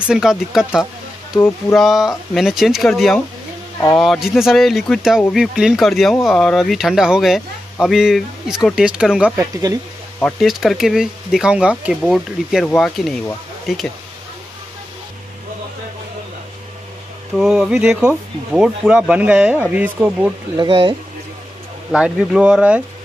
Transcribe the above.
का दिक्कत था तो पूरा मैंने चेंज कर दिया हूँ और जितने सारे लिक्विड था वो भी क्लीन कर दिया हूँ और अभी ठंडा हो गए। अभी इसको टेस्ट करूँगा प्रैक्टिकली और टेस्ट करके भी दिखाऊँगा कि बोर्ड रिपेयर हुआ कि नहीं हुआ, ठीक है। तो अभी देखो बोर्ड पूरा बन गया है, अभी इसको बोर्ड लगा है, लाइट भी ग्लो हो रहा है।